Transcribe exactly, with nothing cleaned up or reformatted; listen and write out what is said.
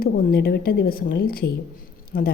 ഒന്നിടവിട്ട ദിവസങ്ങളിൽ ചെയ്യും.